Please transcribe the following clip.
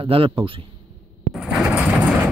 Dale al pause.